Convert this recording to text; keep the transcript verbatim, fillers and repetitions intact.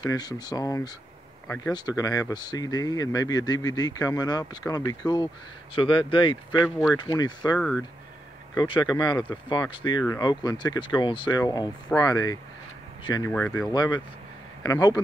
Finish some songs. I guess they're gonna have a C D and maybe a D V D coming up. It's gonna be cool. So that date, February twenty-third, go check them out at the Fox Theater in Oakland. Tickets go on sale on Friday, January the eleventh. And I'm hoping